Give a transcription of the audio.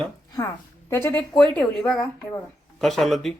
हां, त्याच्यात एक कोय ठेवली बघा, हे बघा. कशाला ती?